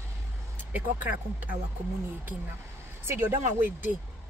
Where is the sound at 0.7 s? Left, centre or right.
Right.